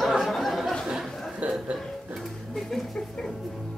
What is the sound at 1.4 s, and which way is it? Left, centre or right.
Music, right.